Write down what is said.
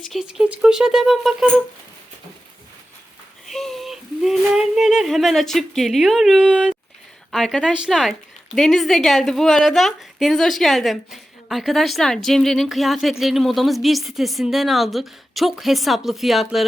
Geç geç geç, koş hadi hemen bakalım. Neler neler, hemen açıp geliyoruz. Arkadaşlar, Deniz de geldi bu arada. Deniz, hoş geldin. Arkadaşlar, Cemre'nin kıyafetlerini Modamız bir sitesinden aldık. Çok hesaplı fiyatları.